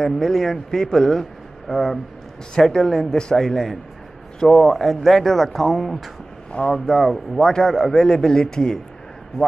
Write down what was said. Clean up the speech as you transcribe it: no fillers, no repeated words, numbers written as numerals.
A million people settle in this island. So, and that is account of the water availability.